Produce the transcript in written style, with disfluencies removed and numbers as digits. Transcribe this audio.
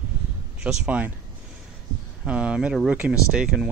Just fine. I made a rookie mistake and